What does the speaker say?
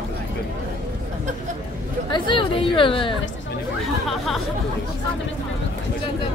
还是有点远哎。